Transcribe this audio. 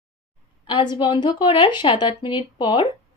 আঁচ বন্ধ করার 7-8 মিনিট পর।